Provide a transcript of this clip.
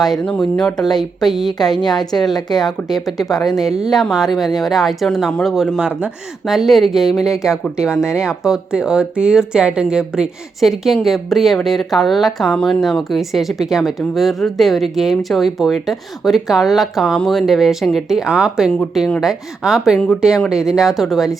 ആയിരുന്നു മുന്നോട്ടുള്ള. ഇപ്പം ഈ കഴിഞ്ഞ ആഴ്ചകളിലൊക്കെ ആ കുട്ടിയെപ്പറ്റി പറയുന്ന എല്ലാം മാറി മറിഞ്ഞ് ഒരാഴ്ച കൊണ്ട് നമ്മൾ പോലും മറന്ന് നല്ലൊരു ഗെയിമിലേക്ക് ആ കുട്ടി വന്നേനെ. അപ്പോൾ തീർച്ചയായിട്ടും ഗബ്രി, ശരിക്കും ഗബ്രി എവിടെ ഒരു കള്ളക്കാമുകൻ നമുക്ക് വിശേഷിപ്പിക്കാൻ പറ്റും. വെറുതെ ഒരു ഗെയിം ഷോയിൽ പോയിട്ട് ഒരു കള്ളക്കാമുകന്റെ വേഷം കെട്ടി ആ പെൺകുട്ടിയും കൂടെ ഇതിന്റെ അകത്തോട്ട്.